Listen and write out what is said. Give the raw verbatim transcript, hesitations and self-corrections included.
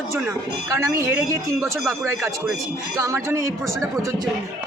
না, কারণ আমি হেরে গিয়ে তিন বছর বাঁকুড়ায় কাজ করেছি, তো আমার জন্য এই প্রশ্নটা প্রযোজ্য না।